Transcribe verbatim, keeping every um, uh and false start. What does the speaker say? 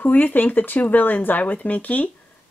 Who you think the two villains are with Mickey.